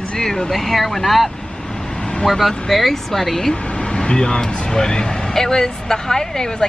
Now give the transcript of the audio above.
Zoo. The hair went up. We're both very sweaty. Beyond sweaty. The high today was like